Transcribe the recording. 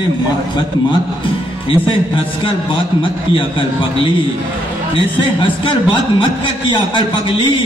मत मत ऐसे हंसकर बात मत किया कर पगली, ऐसे हंसकर बात मत कर किया कर पगली।